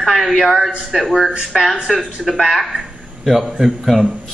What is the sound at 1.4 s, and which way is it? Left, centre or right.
A man's voice, centre.